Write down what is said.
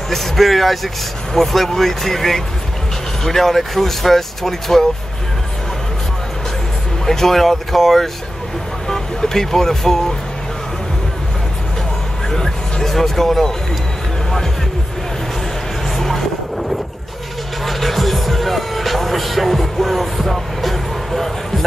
This is Barry Isaacs with Label Me TV. We're down at CruiseFest 2012. Enjoying all the cars, the people, the food. This is what's going on. I'ma show the world something different.